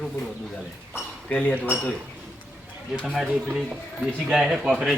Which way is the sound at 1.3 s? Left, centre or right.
Centre.